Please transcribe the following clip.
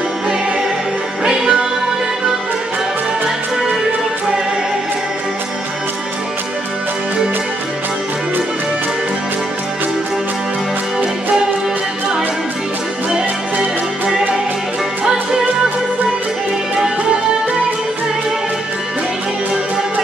Clear. Bring on an offering, I will answer your prayer. Into the garden Jesus went to pray until his way came and what they say. Bring him the